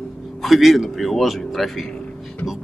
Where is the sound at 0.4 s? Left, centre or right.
Centre.